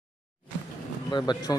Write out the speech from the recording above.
बच्चों।